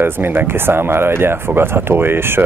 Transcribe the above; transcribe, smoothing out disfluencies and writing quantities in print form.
Ez mindenki számára egy elfogadható és